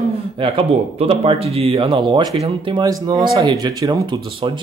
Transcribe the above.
Acabou. Toda a parte de analógica já não tem mais na nossa rede, já tiramos tudo, é só.